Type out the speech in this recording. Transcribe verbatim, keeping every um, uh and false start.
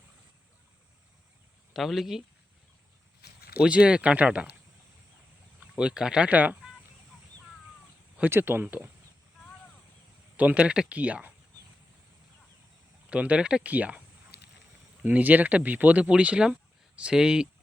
তাহলে কি ওই যে কাঁটাটা, ওই কাঁটাটা হচ্ছে তন্ত্র, তন্ত্রের একটা ক্রিয়া, তন্ত্রের একটা ক্রিয়া। নিজের একটা বিপদে পড়েছিলাম, সেই।